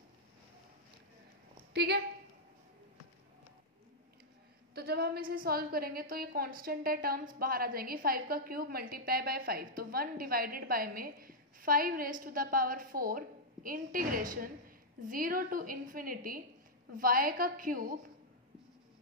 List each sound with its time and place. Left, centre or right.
1.7 s a woman's voice: right
4.7 s a woman's voice: right